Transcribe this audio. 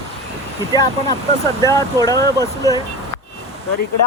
तिथे आपण आत्ता सध्या थोडा वेळ बसलोय, तर इकडे.